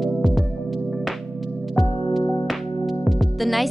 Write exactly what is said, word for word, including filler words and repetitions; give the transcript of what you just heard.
The nice